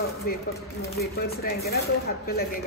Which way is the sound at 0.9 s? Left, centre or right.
Left.